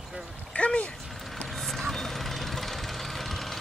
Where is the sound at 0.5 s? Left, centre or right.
Left.